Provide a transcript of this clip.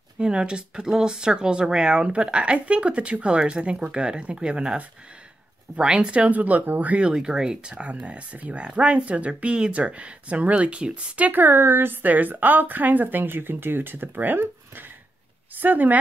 You know, just put little circles around. But I think with the two colors, I think we're good. I think we have enough. Rhinestones would look really great on this if you add rhinestones or beads or some really cute stickers. There's all kinds of things you can do to the brim. So the